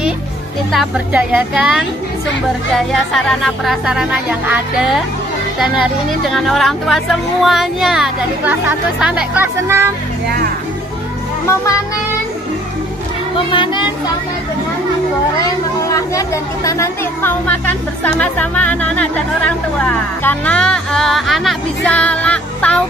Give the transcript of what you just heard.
Kita berdayakan sumber daya sarana prasarana yang ada, dan hari ini dengan orang tua semuanya dari kelas 1 sampai kelas 6 ya. Memanen sampai dengan menggoreng, mengolahnya, dan kita nanti mau makan bersama-sama anak-anak dan orang tua. Karena anak bisa tahu.